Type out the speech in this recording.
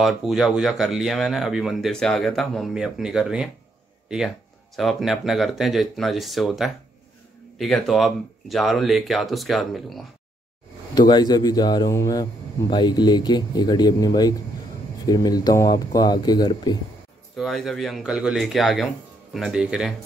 और पूजा वूजा कर लिया मैंने, अभी मंदिर से आ गया था, मम्मी अपनी कर रही है, ठीक है। सब अपने अपना करते हैं जितना जिससे होता है, ठीक है। तो अब जा रहा हूँ, लेके आता हूँ, उसके बाद मिलूँगा। तो गाइस अभी जा रहा हूँ मैं बाइक लेके, ये खड़ी अपनी बाइक, फिर मिलता हूँ आपको आके घर पे। तो गाइस अभी अंकल को लेके आ गया हूँ, अपना देख रहे हैं।